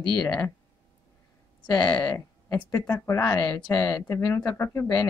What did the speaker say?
Dire. Cioè, è spettacolare, cioè, ti è venuta proprio bene.